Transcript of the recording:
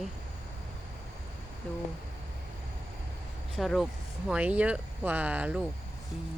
ดู สรุปหอยเยอะกว่าลูก